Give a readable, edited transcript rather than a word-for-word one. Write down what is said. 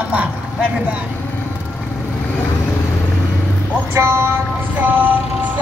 Everybody. John.